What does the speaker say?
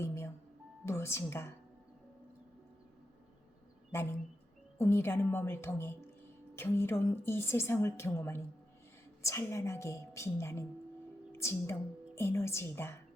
이며 무엇인가? 나는 운이라는 몸을 통해 경이로운 이 세상을 경험하는 찬란하게 빛나는 진동 에너지이다.